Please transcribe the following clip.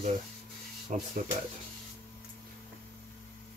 Snipat.